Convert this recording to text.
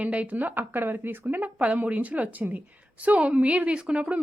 End అవుతుందో అక్కడ వరకు తీసుకుంటే నాకు 13 ఇంచులు వచ్చింది. సో మీరు తీసుకున్నప్పుడు.